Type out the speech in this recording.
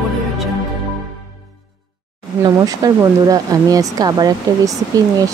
নমস্কার বন্ধুরা, আমি আজকে আবার একটা রেসিপি নিয়ে।